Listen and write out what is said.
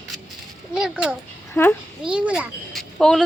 হ্যাঁ, ওগুলো।